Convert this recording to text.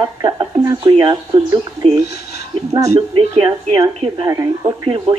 आपका अपना कोई आपको दुख दे, इतना दुख दे कि आपकी आंखें भर आएं और फिर।